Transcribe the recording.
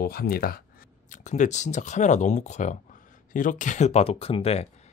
합니다. 근데 진짜 카메라 너무 커요. 이렇게 봐도 큰데.